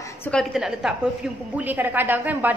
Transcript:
So kalau kita nak letak perfume pun boleh. Kadang-kadang kan.